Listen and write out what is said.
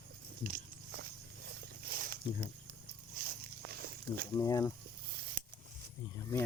นี่ครับ นี่ก็แม่น นี่ก็แม่น